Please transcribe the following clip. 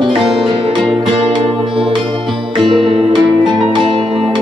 (no speech)